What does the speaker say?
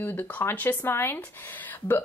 The conscious mind, but